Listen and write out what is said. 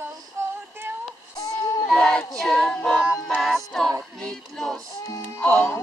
Krokodil. Laat je mama toch niet los. Al.